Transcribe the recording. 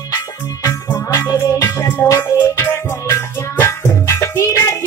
मेरे चलो रे कन्हैया, तेरा।